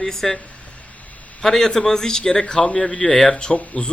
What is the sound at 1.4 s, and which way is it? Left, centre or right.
A man's voice, centre.